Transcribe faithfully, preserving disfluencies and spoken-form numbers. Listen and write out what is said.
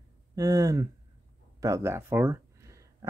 And about that far.